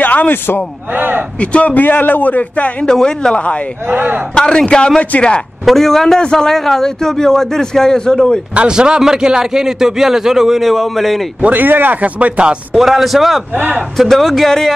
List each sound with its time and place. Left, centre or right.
0.0 s a sound: left
0.9 s a sound: right
1.4 s a man's voice: left
2.9 s a man's voice: centre
3.8 s speech: right
4.4 s a man's voice: centre
5.7 s a man's voice: centre
8.5 s a man's voice: centre
10.7 s speech: centre
11.4 s speech: right
12.7 s speech: centre
13.5 s speech: right
13.9 s speech: centre